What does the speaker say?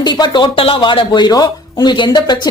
கண்டிப்பா டோட்டலா வாடை போயிரும். உங்களுக்கு எந்த பிரச்சனை.